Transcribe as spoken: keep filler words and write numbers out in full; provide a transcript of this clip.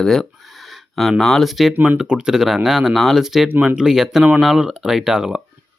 நாலு ஸ்டேட்மெண்ட் கொடுத்துருக்குறாங்க. அந்த நாலு ஸ்டேட்மெண்ட்டில் எத்தனை வேணாலும் ரைட் ஆகலாம்.